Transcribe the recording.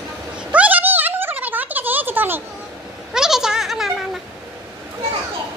পড়ে যাবি, আর নোংরা করো না, ঘর ঠিক আছে, হয়েছে তো অনেক অনেক হয়েছে। না না না।